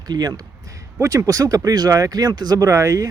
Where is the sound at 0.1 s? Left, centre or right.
Right.